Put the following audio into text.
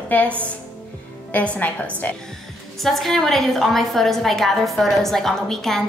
This, this, and I post it. So that's kind of what I do with all my photos. If I gather photos like on the weekends.